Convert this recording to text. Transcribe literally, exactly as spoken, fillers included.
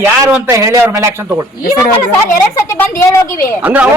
ಯಾರು ಅಂತ ಹೇಳಿ ಅವ್ರ ಮೇಲೆ ಆಕ್ಷನ್ ತಗೊಳ್ತೀವಿ. ಇವಾಗಲ್ಲ ಸರ್, ಎರಡ್ ಸತಿ ಬಂದ್ ಹೇಳೋಗಿವಿ. ಅಂದ್ರೆ.